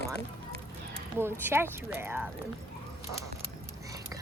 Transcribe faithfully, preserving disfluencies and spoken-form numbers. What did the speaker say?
Bunu çek be abim.